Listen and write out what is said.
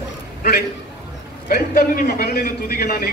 ನೋಡಿ, ಬೆಲ್ಟನ್ನು ನಿಮ್ಮ ಬೆರಳಿನ ತುದಿಗೆ ನಾನು.